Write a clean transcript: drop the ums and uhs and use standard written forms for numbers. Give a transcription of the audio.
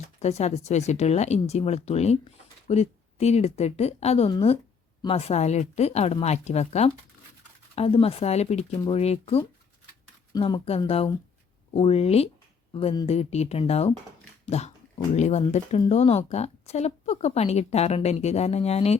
ചതച്ച് വെച്ചിട്ടുള്ള ഇഞ്ചിയും വെളുത്തുള്ളിയും ഒരു ഇത്തിരി എടുത്തിട്ട് അതൊന്ന് മസാല ഇട്ട് അവിടെ മാറ്റി വെക്കാം. അത് മസാല പിടിക്കുമ്പോഴേക്കും നമുക്കെന്താവും, ഉള്ളി വെന്ത് കിട്ടിയിട്ടുണ്ടാവും. ദാ ഉള്ളി വെന്തിട്ടുണ്ടോ നോക്കാം. ചിലപ്പോഴൊക്കെ പണി കിട്ടാറുണ്ട് എനിക്ക്, കാരണം ഞാൻ